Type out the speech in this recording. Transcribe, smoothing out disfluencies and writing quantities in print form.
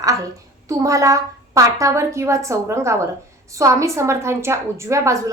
आहे. तुम्हाला पाटावर किंवा चौरंगावर स्वामी समर्थांच्या उजव्या बाजूला.